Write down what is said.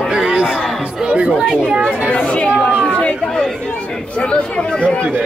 There he is. He's a big old polar bear. Don't do that.